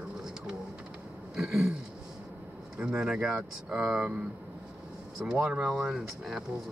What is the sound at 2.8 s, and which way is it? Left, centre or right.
Speech, centre.